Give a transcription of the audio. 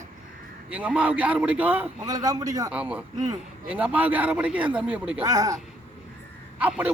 எங்க அம்மாவுக்கு யாரு பிடிக்கும்? உங்களை தான் பிடிக்கும். ஆமா. ம். எங்க அப்பாவுக்கு யாரை பிடிக்கும்? என் தம்பியை பிடிக்கும். ஆஹா. அப்படி.